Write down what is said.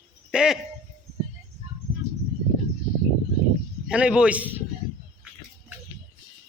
এ এনে বইস।